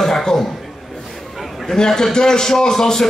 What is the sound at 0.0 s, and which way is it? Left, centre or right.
Chuckle, centre.